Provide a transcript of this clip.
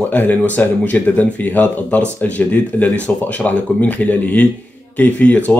وأهلا وسهلا مجددا في هذا الدرس الجديد الذي سوف أشرح لكم من خلاله كيفية.